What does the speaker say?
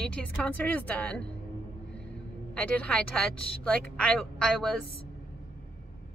ATEEZ concert is done. I did high touch. Like I was